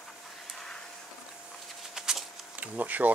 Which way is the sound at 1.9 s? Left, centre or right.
Centre.